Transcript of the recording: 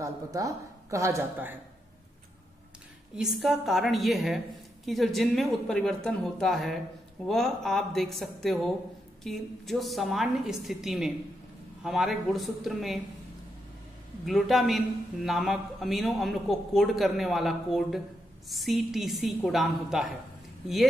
अल्पता कहा जाता है। इसका कारण ये है कि जो जिनमें उत्परिवर्तन होता है वह आप देख सकते हो कि जो सामान्य स्थिति में हमारे गुणसूत्र में ग्लूटामिन नामक अमीनो अम्ल को कोड करने वाला code CTC codon होता है। ये।